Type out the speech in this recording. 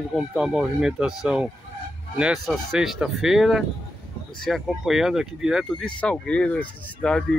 Como está a movimentação nessa sexta-feira, você acompanhando aqui direto de Salgueiro, essa cidade.